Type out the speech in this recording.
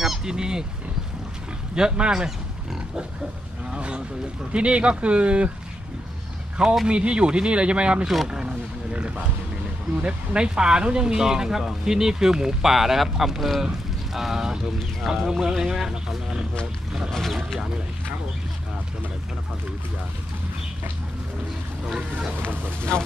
ครับที่นี่ เยอะมากเลย ที่นี่ก็คือ เขามีที่อยู่ที่นี่เลยใช่ไหมครับนายชู ในป่า อยู่ในป่านู้นยังมีนะครับ ที่นี่คือหมูป่านะครับอำเภอ เมืองเลยใช่ไหม นครอำเภอพระนครศรีอยุธยานี่แหละ ครับผม จังหวัดพระนครศรีอยุธยา ตรงนี้ที่จังหวัดตำบลสวน เอา